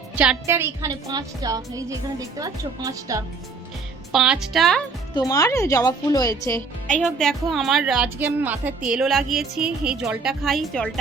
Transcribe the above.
চারটে আর এখানে পাঁচটা, এই যে এখানে দেখতে পাচ্ছ পাঁচটা, পাঁচটা তোমার জবা ফুল হয়েছে। যাই হোক দেখো আমার আজকে আমি মাথায় তেলও লাগিয়েছি, এই জলটা খাই, জলটা।